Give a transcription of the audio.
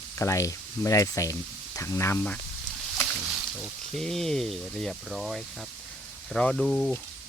ไกลไม่ได้ใส่ถังน้ำมา โอเค เรียบร้อยครับ รอดู